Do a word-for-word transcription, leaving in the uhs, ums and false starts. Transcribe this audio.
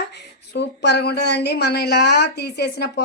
సూపర్గా ఉంటుందండి. మనం ఇలా తీసేసిన.